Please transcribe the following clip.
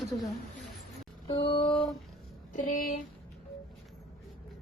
2, 3.